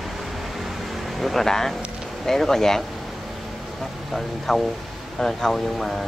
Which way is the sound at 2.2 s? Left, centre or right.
Centre.